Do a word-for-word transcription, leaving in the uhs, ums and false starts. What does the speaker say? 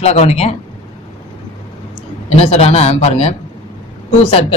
கவனிங்க, என்ன சொல்றாங்கன்னா பாருங்க, டூ சர்க்கிள்.